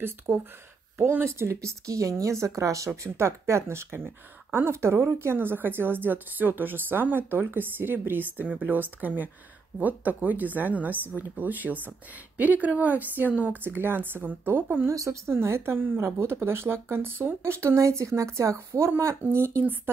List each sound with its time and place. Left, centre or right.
0.3 s speech: right
1.2 s speech: right
14.9 s speech: right